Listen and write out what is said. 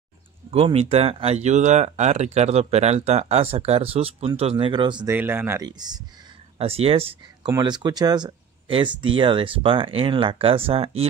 Gomita ayuda a Ricardo Peralta a sacar sus puntos negros de la nariz. Así es, como lo escuchas, es día de spa en la casa y